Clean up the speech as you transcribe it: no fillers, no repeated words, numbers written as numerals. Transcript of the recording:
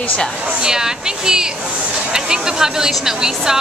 Yeah, I think the population that we saw